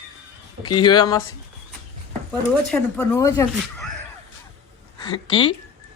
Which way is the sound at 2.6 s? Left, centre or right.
Centre.